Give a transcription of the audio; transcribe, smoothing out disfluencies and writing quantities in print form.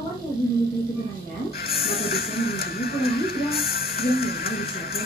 Yang lebih menyukai ketenangan, maka bisa mengunjungi Pulau Hydra yang memang disiapkan.